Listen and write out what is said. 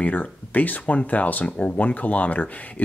Base 1000 or 1 kilometer is